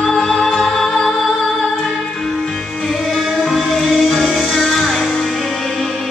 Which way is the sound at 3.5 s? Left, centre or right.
Centre.